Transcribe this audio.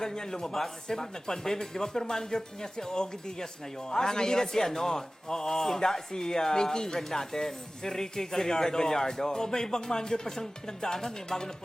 Niyan lumabas. Siyempre, nag-pandemic, di ba? Pero manager niya si Ogie Diaz ngayon. Ah, hindi na si ano. Oo. Si Ricky. Friend natin. Si Ricky Si Ricky Gallardo. Gallardo. Oh, may ibang manager pa siyang pinagdaanan eh, bago na.